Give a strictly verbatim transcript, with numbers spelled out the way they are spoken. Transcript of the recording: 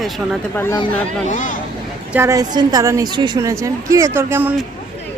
শোনাতে পারলাম না আপনাদের। যারা এসেছেন তারা নিশ্চয়ই শুনেছেন। কি রে, তোর কেমন?